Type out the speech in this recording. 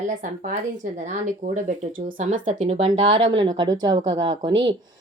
సంపాదించిన ధనాన్ని కూడబెట్టుచు సమస్త తినుబండారములను కడుచౌకగా కొని.